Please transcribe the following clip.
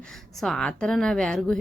So ಆ ಥರ ನಾವು ಯಾರಿಗೂ.